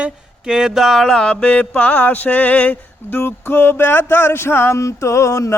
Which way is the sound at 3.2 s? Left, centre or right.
Left.